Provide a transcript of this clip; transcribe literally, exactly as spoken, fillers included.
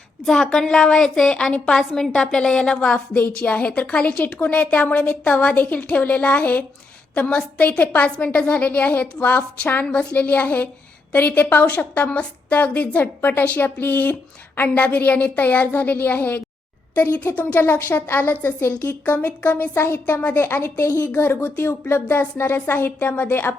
झाकण लावायचे आणि पाच मिनटं आपल्याला याला वाफ द्यायची आहे. तर खाली चिटकू नये त्यामुळे मी तवा देखील ठेवलेला आहे. तर मस्त इथे पाच मिनटं झालेली आहेत, वाफ छान बसलेली आहे. तर इथे पाहू शकता, मस्त अगदी झटपट अशी आपली अंडा बिर्याणी तयार झालेली आहे. तर इथे तुमच्या लक्षात आलंच असेल की कमीत कमी साहित्यामध्ये आणि तेही घरगुती उपलब्ध असणाऱ्या साहित्यामध्ये.